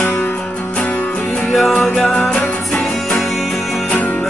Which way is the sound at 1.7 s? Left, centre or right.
Centre.